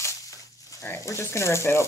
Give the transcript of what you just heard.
All right, we're just gonna rip it open.